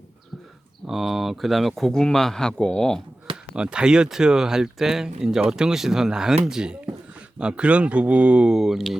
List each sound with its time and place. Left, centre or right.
0.9 s speech: centre
1.9 s speech: centre
3.5 s speech: right
8.5 s speech: centre